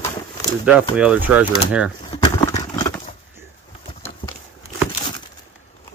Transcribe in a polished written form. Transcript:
There's definitely other treasure in here.